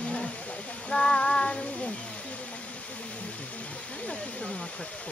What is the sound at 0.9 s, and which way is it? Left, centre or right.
Child singing, centre.